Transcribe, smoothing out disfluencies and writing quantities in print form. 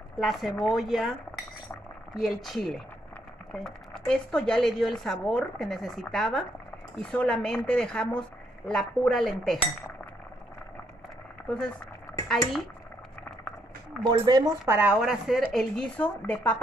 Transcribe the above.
La cebolla y el chile. ¿Okay? Esto ya le dio el sabor que necesitaba y solamente dejamos la pura lenteja. Entonces ahí volvemos para ahora hacer el guiso de papa.